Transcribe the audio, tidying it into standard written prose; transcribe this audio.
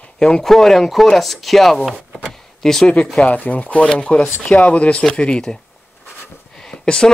È un cuore ancora schiavo dei suoi peccati, è un cuore ancora schiavo delle sue ferite. E sono